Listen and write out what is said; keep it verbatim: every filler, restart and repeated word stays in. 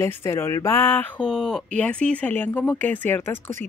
Colesterol bajo y así salían como que ciertas cositas.